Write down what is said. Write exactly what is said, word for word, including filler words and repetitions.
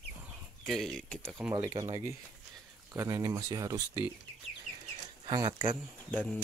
Oke, kita kembalikan lagi karena ini masih harus dihangatkan dan.